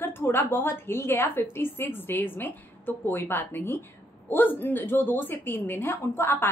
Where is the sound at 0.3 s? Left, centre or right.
Left.